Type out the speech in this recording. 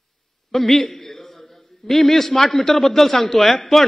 मग मी smart meter बद्दल सांगतोय, पण.